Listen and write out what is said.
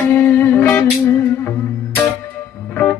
(no speech)